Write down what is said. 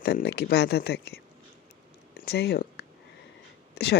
নাকি বাধা থাকে। যাই হোক।